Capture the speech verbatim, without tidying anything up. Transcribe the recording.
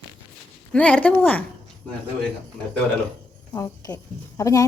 ഇന്ന് നേരത്തെ പോവാ. നേരത്തെ പോയേക്കാം, നേരത്തെ വരാലോ. ഓക്കെ, അപ്പം ഞാൻ.